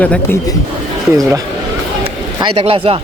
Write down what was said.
Please bro. ಆಯ್ತಾ ಕ್ಲಾಸಾ?